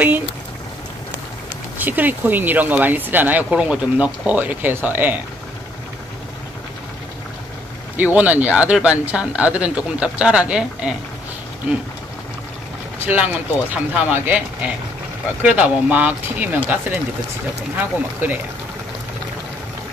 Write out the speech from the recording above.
코인, 시크릿 코인 이런 거 많이 쓰잖아요. 그런 거 좀 넣고 이렇게 해서, 예. 이거는 아들 반찬, 아들은 조금 짭짤하게, 예. 신랑은 또 삼삼하게, 예. 그러다 뭐 막 튀기면 가스레인지도 지저분하고 막 그래요.